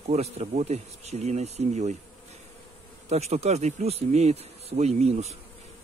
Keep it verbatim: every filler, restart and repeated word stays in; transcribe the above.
Скорость работы с пчелиной семьей. Так что каждый плюс имеет свой минус.